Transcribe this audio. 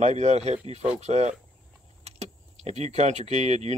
Maybe that'll help you folks out. If you country kid, you